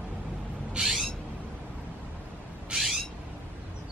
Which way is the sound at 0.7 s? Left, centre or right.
Centre.